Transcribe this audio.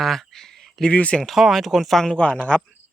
รีวิวเสียงท่อให้ทุกคนฟังดีกว่านะครับ